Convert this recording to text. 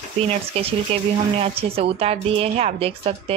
Peanuts के छिलके भी हमने अच्छे से उतार दिए हैं, आप देख सकते।